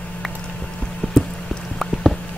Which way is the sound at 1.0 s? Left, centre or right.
Left.